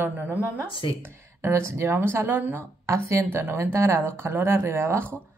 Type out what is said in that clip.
Horno, ¿no, mamá? Sí. Nos lo llevamos al horno a 190 grados, calor arriba y abajo.